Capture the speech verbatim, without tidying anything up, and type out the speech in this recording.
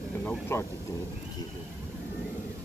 Ka lo try ti ti ti.